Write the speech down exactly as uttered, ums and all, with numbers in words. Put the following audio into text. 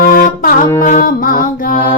পা পা মা গা।